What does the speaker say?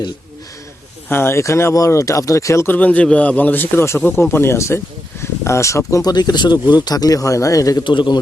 হ্যাঁ, এখানে আবার আপনারা খেয়াল করবেন যে বাংলাদেশে কিন্তু অসংখ্য কোম্পানি আছে, আর সব কোম্পানি কিন্তু শুধু গ্রুপ থাকলেই হয় না, এটা কিন্তু ওরকম।